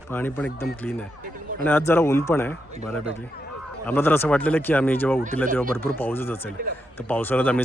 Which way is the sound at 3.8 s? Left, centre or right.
Centre.